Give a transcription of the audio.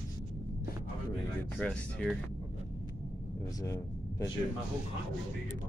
We're gonna get dressed here. It was a bedroom.